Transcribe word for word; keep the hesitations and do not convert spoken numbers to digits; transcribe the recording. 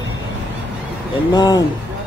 Yan man.